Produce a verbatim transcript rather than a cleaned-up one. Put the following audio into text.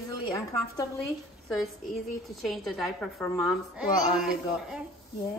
Easily and comfortably, so it's easy to change the diaper for moms who are on the go. Yeah.